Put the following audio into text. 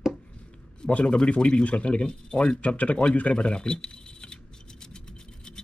बहुत से लोग WD-40 भी यूज़ करते हैं, लेकिन ऑयल जब तक ऑयल यूज़ करें बेटर है आपके लिए।